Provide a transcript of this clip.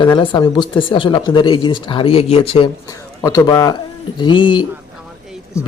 Channel আছে, আমি বুঝতেছি আসলে আপনাদের এই জিনিসটা হারিয়ে গিয়েছে অথবা।